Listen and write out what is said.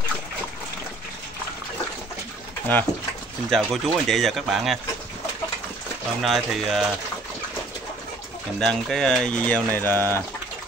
Xin chào cô chú anh chị và các bạn nha. Hôm nay thì mình đăng cái video này là.